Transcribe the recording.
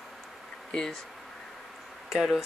Is go to a